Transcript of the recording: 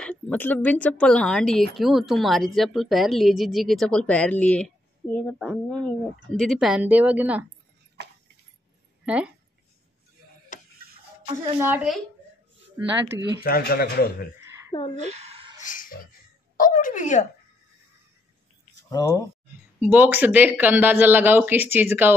मतलब बिन चप्पल हांड ये क्यों? तुम्हारी चप्पल पहन लिए, जीजी की चप्पल पहन लिए। ये तो पहनने नहीं देती। दीदी पहन देवेगी ना? हैं? अच्छा, नाट गई। नाट गई। चल, चल, खड़ो हो फिर। चलो। ओ, उठ भी गया। खड़ो हो। बॉक्स देख के अंदाजा लगाओ किस चीज का।